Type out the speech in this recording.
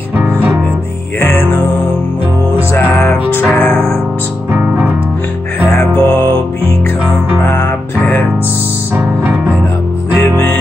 And the animals I've trapped have all become my pets, and I'm living.